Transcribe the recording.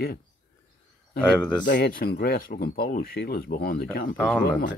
Yeah. Over this. They had some grouse-looking Polish Sheilas behind the jump as well, mate.